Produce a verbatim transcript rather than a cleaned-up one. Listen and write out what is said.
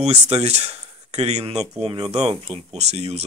Выставить clean, напомню, да, вот он после use.